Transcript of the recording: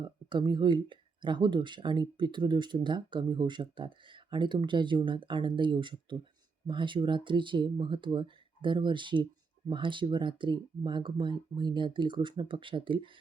कमी होईल, राहुदोष आणि पितृदोषसुद्धा कमी होऊ शकतात आणि तुमच्या जीवनात आनंद येऊ शकतो. महाशिवरात्रीचे महत्त्व दरवर्षी महाशिवरात्री माघ महिन्यातील कृष्ण पक्षातील.